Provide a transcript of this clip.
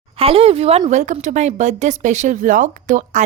Hello everyone, welcome to my birthday special vlog. তো।